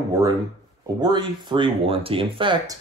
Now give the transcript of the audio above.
A worry-free warranty. In fact,